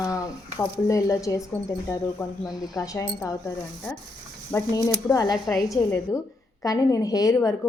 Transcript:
పప్పుల్లో ఇలా చేసుకొని తింటారు, కొంతమంది కషాయం తాగుతారు అంట. బట్ నేను ఎప్పుడూ అలా ట్రై చేయలేదు. కానీ నేను హెయిర్ వరకు.